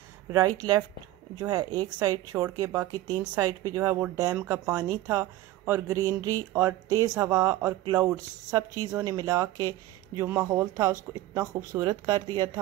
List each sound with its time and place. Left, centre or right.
1.4 s speech: centre